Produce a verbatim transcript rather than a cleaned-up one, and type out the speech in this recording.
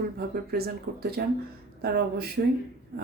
ভাবে প্রেজেন্ট করতে চান, তারা অবশ্যই।